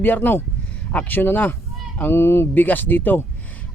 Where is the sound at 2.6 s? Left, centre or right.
Left.